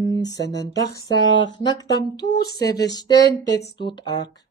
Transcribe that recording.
Sanan taxsax nak tam tu sevestentets tut ak.